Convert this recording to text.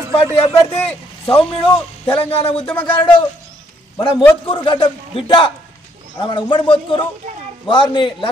Party అభ్యర్థి సౌమ్యుడు, తెలంగాణ ఉద్యమకారుడు, మన మోత్కూరు గడ్డ బిడ్డ, మన ఉమ్మడి మోత్కూరు వారిని.